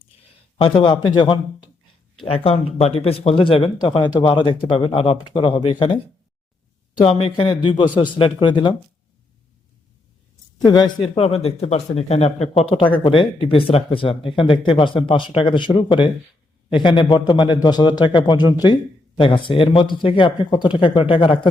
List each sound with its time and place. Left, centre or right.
0.6 s speech: left
7.0 s speech: left
10.7 s speech: centre